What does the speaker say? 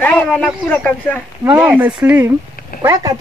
Wanakula kabisa. Mama umeslim. Weka.